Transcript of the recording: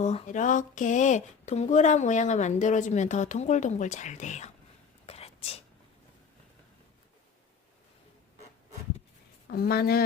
이렇게 동그란 모양을 만들어주면 더 동글동글 잘 돼요. 그렇지. 엄마는.